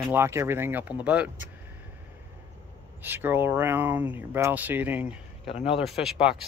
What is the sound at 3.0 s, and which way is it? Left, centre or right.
Speech, centre.